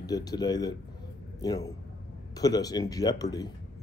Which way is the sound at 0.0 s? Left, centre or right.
Centre.